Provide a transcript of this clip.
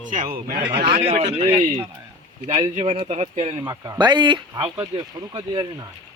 त्या दिवशी पण तसाच केलं नाही माका. बाई. हाव का दे करू का दिले नाही.